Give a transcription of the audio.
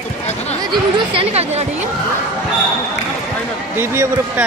जी video send कर देना, ठीक है। डीबीए ग्रुप का।